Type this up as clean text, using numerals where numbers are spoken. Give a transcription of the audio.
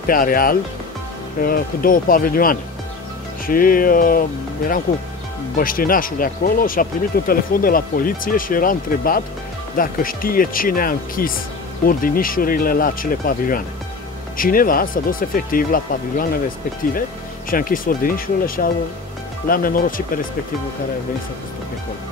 Pe areal, cu două pavilioane. Și eram cu băștinașul de acolo și a primit un telefon de la poliție și era întrebat dacă știe cine a închis urdinișurile la acele pavilioane. Cineva s-a dus efectiv la pavilioanele respective și a închis urdinișurile și l-a nenorocit pe respectivul care a venit să custă pe acolo.